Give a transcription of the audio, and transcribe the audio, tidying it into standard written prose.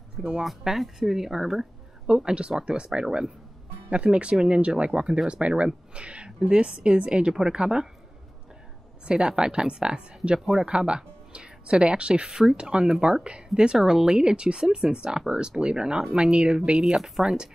Take a walk back through the arbor. Oh, I just walked through a spider web. Nothing makes you a ninja like walking through a spider web. This is a Jaboticaba. Say that 5 times fast. Jaboticaba. So they actually fruit on the bark. These are related to Simpson stoppers, believe it or not. My native baby up front.